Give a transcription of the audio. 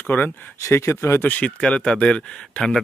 করেন, সেই ক্ষেত্রে হয়তো শীতকালে তাদের ঠান্ডা।